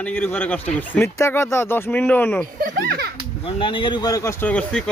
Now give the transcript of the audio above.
উপরে কষ্ট করছি। মিথ্যা কথা, 10 মিনিট হলো। গন্ডানিকের উপরে কষ্ট করছি।